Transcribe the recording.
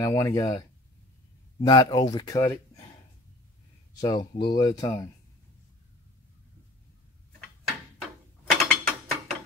I want to not overcut it, so a little at a time.